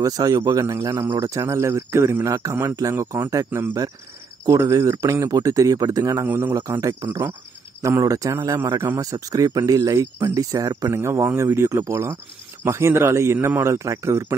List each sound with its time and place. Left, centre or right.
0.0 s speech: right
3.3 s speech: right
6.2 s a man's voice: right
6.8 s speech: right
10.9 s speech: right